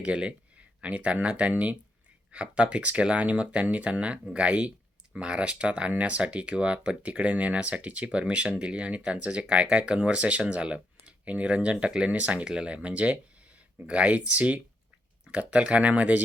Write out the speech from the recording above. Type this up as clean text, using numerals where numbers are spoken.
गेले आणि त्यांना त्यांनी हप्ता फिक्स केला आणि मग त्यांनी त्यांना गायी महाराष्ट्रात आणण्यासाठी किंवा तिकडे नेण्यासाठीची परमिशन दिली आणि त्यांचं जे काय काय कन्व्हर्सेशन झालं हे निरंजन टकलेंनी सांगितलेलं आहे. म्हणजे गाईची कत्तलखान्यामध्ये जी.